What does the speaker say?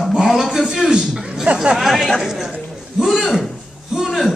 A ball of confusion. Who knew? Who knew?